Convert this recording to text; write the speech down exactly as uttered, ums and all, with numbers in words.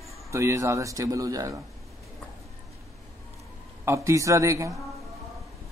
तो ये ज़्यादा स्टेबल हो जाएगा। अब तीसरा देखें।